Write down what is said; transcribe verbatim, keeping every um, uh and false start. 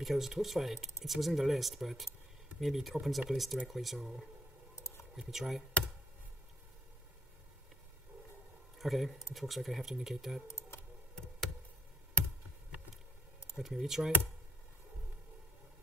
Because it looks like it's within the list, but maybe it opens up a list directly, so let me try. Okay, it looks like I have to indicate that. Let me retry.